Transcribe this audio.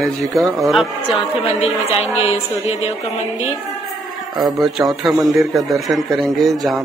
जी का। और अब चौथे मंदिर में जाएंगे, सूर्यदेव का मंदिर। अब चौथा मंदिर का दर्शन करेंगे जहाँ।